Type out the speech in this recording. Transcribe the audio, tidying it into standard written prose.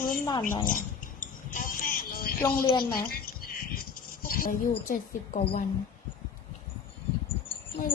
รุ่นด่านอะไรอะ โรงเรียนไหม เหลืออยู่70กว่าวัน ไม่